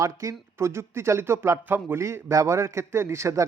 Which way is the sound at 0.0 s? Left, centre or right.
Right.